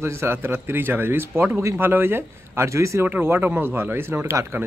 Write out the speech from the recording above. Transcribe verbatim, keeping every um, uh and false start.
রাতে রাত্রিরেই জানা যাবে। স্পট বুকিং ভালো হয়ে যায়, আর যদি সিনেমাটার word of mouth ভালো হয়, এই সিনেমাটাকে আটকানো।